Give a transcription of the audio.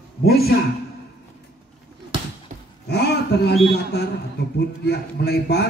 Musa. Oh, terlalu datar ataupun dia melebar.